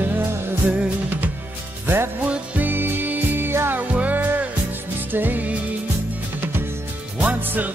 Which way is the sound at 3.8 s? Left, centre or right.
Centre.